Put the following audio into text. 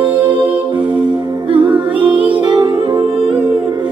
ആയിരം.